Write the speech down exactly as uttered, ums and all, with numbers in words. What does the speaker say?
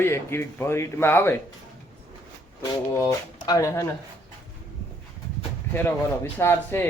જોઈએ કેવી ભરીટમાં આવે તો આને હે ને ફેરવવાનો વિચાર છે.